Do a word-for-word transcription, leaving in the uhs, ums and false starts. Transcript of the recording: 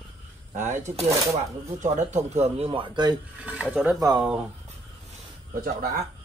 Đấy, trước tiên là các bạn cứ cho đất thông thường như mọi cây, cho đất vào vào chậu đã.